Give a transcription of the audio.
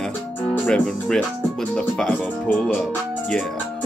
Rev and rip when the 5 pull up, yeah.